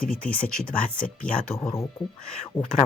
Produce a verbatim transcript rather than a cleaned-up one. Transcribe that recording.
дві тисячі двадцять п'ятого року у